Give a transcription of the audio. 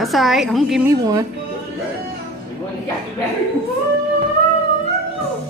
That's all right. I'm gonna give me one.